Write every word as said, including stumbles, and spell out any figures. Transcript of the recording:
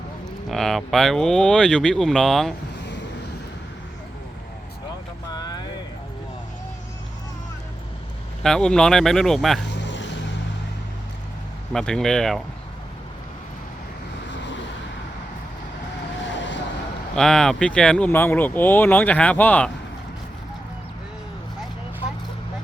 อ่าไปโอ้ยอยู่มิอุ้มน้อง ร้องทำไม อ่าอุ้มน้องได้ไหมลูกมา มาถึงแล้ว อ่าพี่แกนอุ้มน้องมาลูกโอ้น้องจะหาพ่อ